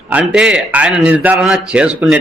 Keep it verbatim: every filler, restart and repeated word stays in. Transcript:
అంటే ఆయన నిర్ధారణ చేసుకునే.